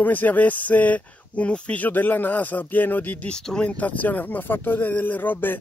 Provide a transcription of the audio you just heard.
Come se avesse un ufficio della NASA pieno di strumentazione, mi ha fatto vedere delle robe.